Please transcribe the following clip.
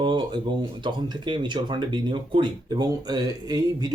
এবং তখন থেকে মিউচুয়াল ফান্ডে বিনিয়োগ করি। এবং এই ভিডিও।